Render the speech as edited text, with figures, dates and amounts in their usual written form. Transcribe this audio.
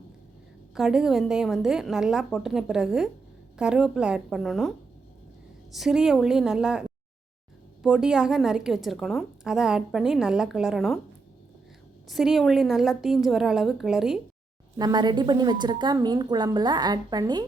கடுகு வெந்தயம் வந்து நல்லா பொட்டின பிறகு கருவேப்பிலை ஆட் பண்ணணும். சிறிய உள்ளி நல்லா பொடியாக நறுக்கி வச்சுருக்கணும். அதை ஆட் பண்ணி நல்லா கிளறணும். சிறிய உள்ளி நல்லா தீஞ்சு வர அளவு கிளறி நம்ம ரெடி பண்ணி வச்சுருக்க மீன் குழம்புல ஆட் பண்ணி.